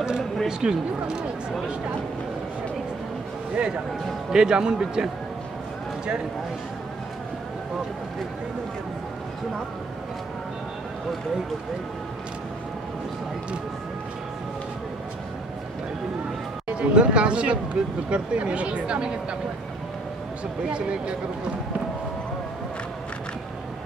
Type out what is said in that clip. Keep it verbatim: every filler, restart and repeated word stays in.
Excuse me. Hey jamun picture. उधर कहाँ से सब करते ही नहीं ना, सब बैग से लेके क्या करूँगा।